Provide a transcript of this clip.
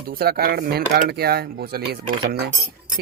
दूसरा कारण, मेन कारण क्या है वो चलिए वो समझें।